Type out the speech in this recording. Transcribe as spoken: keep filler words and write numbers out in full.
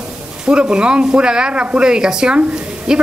Puro pulmón, pura garra, pura dedicación. Y es